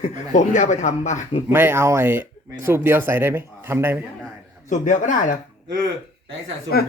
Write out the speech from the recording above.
ผมจะเอาไปทำบ้าง ไม่เอาไอ้สูบเดียวใส่ได้ไหมทำได้ไหม ได้นะครับ สูบเดียวก็ได้เหรอ เออแต่ใส่สูบ